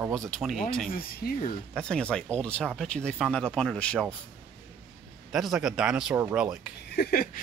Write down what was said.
Or was it 2018? Why is this here? That thing is like old as hell. I bet you they found that up under the shelf. That is like a dinosaur relic.